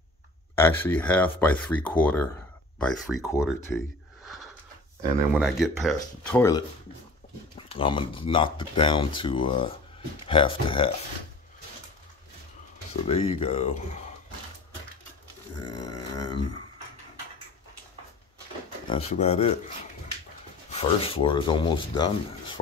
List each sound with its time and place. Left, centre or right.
0.6 s speech: centre
13.0 s speech: centre
15.7 s speech: centre
18.9 s speech: centre
20.7 s speech: centre